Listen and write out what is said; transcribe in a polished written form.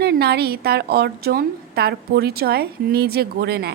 নারী তার অর্জন, তার পরিচয় নিজে গড়ে নেয়।